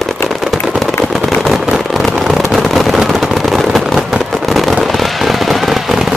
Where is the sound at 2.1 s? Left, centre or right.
Centre.